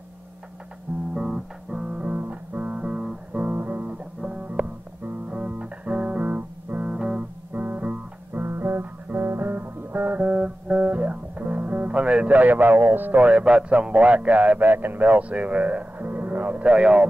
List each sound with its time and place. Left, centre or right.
1.1 s guitar: centre
3.3 s music: right
7.0 s music: centre
7.5 s music: right
8.4 s music: right
14.6 s speech: right
16.6 s speech: right